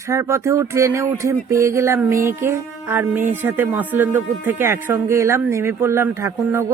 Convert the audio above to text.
আসার পথেও ট্রেনে উঠে পেয়ে গেলাম মেয়েকে, আর মেয়ের সাথে মসলন্দপুর থেকে একসঙ্গে এলাম। নেমে পড়লাম ঠাকুরনগর।